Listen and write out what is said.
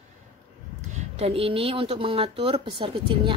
Dan ini untuk mengatur besar kecilnya